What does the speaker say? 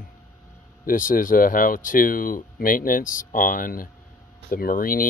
This is a how-to maintenance on the Marini